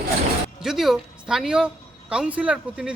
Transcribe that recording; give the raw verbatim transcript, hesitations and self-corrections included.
যদিও স্থানীয় কাউন্সিলর প্রতিনিধি।